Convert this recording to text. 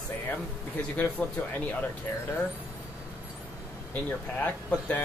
Sam, because you could have flipped to any other character in your pack, but then.